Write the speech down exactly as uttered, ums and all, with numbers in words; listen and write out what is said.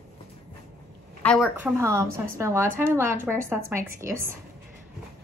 I work from home, so I spend a lot of time in loungewear, so that's my excuse.